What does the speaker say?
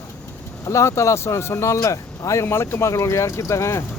அல்லாஹ் தாலா சொன்னான்ல, 1000 மலக்குமார்கள் உங்களுக்கு இறக்கி தரேன்.